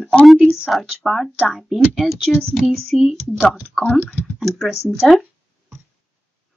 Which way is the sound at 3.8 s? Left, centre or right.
Left.